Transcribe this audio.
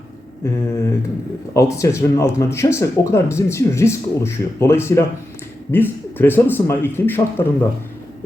altı çerçevenin altına düşersek o kadar bizim için risk oluşuyor. Dolayısıyla biz küresel ısınma iklim şartlarında